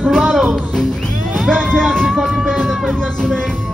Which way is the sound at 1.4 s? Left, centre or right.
Left.